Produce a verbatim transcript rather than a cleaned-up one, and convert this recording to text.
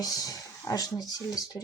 Аж на цілі сторінки.